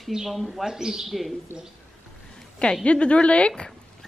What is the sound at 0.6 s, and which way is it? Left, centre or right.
Speech, centre.